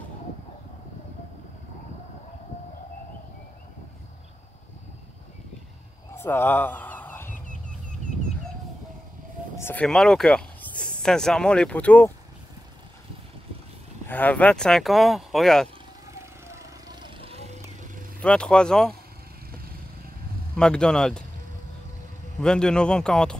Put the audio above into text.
Ça fait mal au cœur. Sincèrement, les poteaux, à 25 ans, regarde, 23 ans, McDonald's, 22 novembre 43.